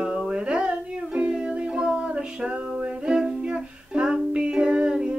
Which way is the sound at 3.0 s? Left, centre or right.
Centre.